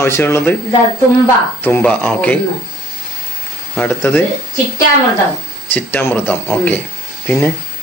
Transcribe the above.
ആവശ്യമുള്ളത്? തുമ്പ. തുമ്പ, ഓക്കെ. അടുത്തത് ചിറ്റാമൃതം. ചിറ്റാമൃതം, ഓക്കെ. പിന്നെ?